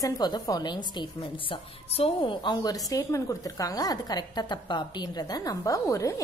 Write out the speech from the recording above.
For the following statements. So அவங்க ஒரு statement கொடுத்துருக்காங்க, அது கரெக்டா தப்பா அப்படின்றத நம்ம ஒரு